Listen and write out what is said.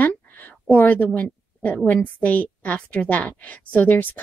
Or the Wednesday after that. So there's